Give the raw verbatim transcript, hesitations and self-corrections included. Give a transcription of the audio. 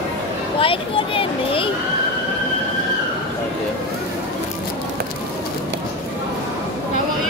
Why did you go near me? No idea. Now what are you